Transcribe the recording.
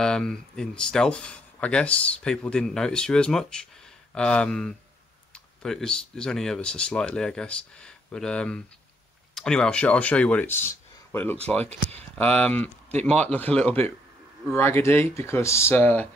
In stealth, I guess. People didn't notice you as much. But it was only ever so slightly, I guess. But anyway, I'll show you what it looks like. It might look a little bit raggedy because